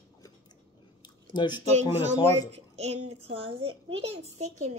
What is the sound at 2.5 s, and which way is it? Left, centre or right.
A child's voice, right.